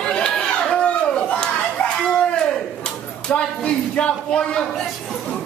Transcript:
2, 3. Got an easy job for you.